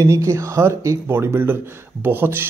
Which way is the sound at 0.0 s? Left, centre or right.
Right.